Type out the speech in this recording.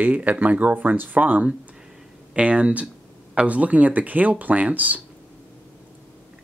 At my girlfriend's farm, and I was looking at the kale plants.